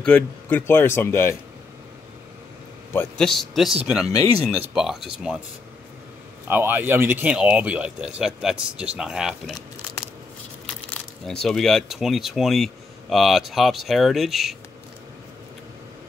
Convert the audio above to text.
Good player someday. But this has been amazing, this box this month. I mean, they can't all be like this. That's just not happening. And so we got 2020 Topps Heritage.